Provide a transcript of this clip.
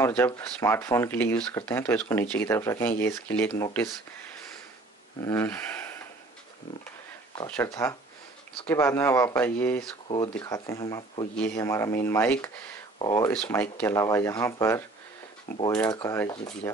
और जब स्मार्टफोन के लिए यूज़ करते हैं तो इसको नीचे की तरफ रखें। ये इसके लिए एक नोटिस ब्रोशर था। उसके बाद में अब आप आइए इसको दिखाते हैं हम आपको। ये है हमारा मेन माइक, और इस माइक के अलावा यहाँ पर बोया का ये दिया।